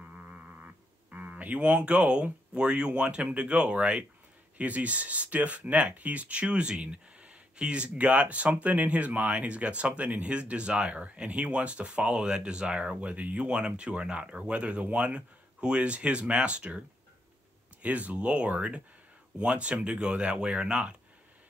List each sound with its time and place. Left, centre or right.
0.0 s a sound: right
1.1 s speech: right
17.8 s speech: right